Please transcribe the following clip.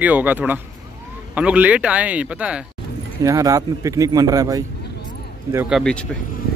ये होगा थोड़ा, हम लोग लेट आए हैं पता है। यहाँ रात में पिकनिक मन रहा है भाई देवका बीच पे।